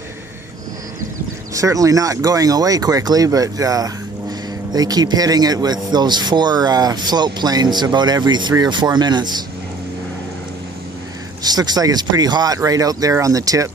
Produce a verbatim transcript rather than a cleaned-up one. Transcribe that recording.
Certainly not going away quickly, but uh, they keep hitting it with those four uh, float planes about every three or four minutes. This looks like it's pretty hot right out there on the tip.